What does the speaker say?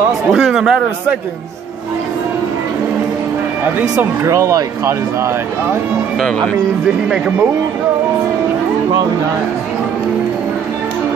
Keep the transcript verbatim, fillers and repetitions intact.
Within a matter of seconds. I think some girl like caught his eye. Probably. I mean, did he make a move though? Probably not.